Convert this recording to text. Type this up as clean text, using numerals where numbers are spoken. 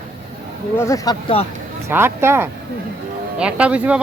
গরু আছে 7টা। 7টা? একটা বেশি বাবা।